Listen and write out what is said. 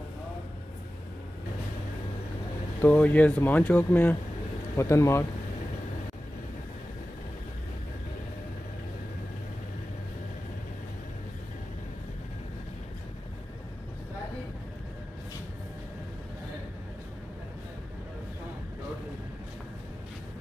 तो ये ज़मान चौक में है वतन माल।